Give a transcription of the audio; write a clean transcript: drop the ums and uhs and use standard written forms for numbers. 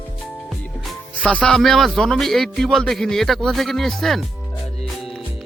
ওই হবে। চাচা, আমি আমার জন্মে এই টিউবওয়েল দেখিনি, এটা কোথা থেকে নিয়ে এসেছেন? আরে।